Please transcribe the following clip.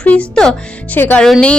Fridge তো, সে কারণেই।